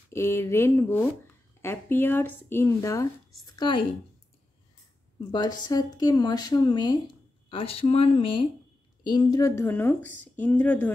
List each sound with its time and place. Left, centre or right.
0.1 s speech: centre
5.3 s speech: centre